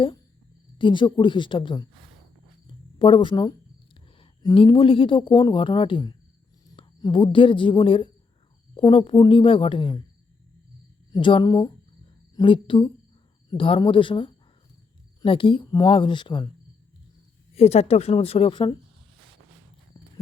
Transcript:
320 খ্রিস্টাব্দ। পরের প্রশ্ন, নিম্নলিখিত কোন ঘটনাটি বুদ্ধের জীবনের কোনো পূর্ণিমায় ঘটেনি? জন্ম, মৃত্যু, ধর্মদেশনা নাকি মহাভিনিষ্ক্রমণ? এই চারটে অপশনের মধ্যে সঠিক অপশান।